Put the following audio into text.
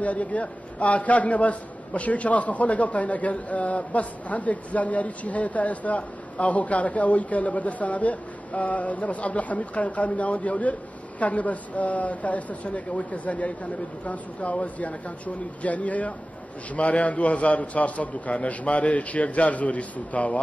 زانیاریەکەیە. کاک نەبەز، بە شێوەیەکی ڕاستەخۆ لەگەڵتاین، ئەگەر بەس هەندێک زانیاری چی هەیە تا ئێستا، هۆکارەکە ئەوەی کە لە بەردەستانە بێ. نەبەز عەبدولحەمید، قایمقامی ناوەندی هەولێر. کاک نەبەز، تا ئێستا چەندێک ئەوەی کە زانیاریتان نەبێت دوکان سووتاوە، زیانەکان چۆنن، گیانی هەیە؟ ژمارەیان 2400 دوکانە، ژمارەیەکی یەکجار زۆری سووتاوە.